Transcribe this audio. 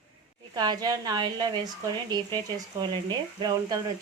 ఈ కాజాని ఆయిల్లో వేసుకొని డీప్ ఫ్రై చేసుకోవాలండి. Brown colour.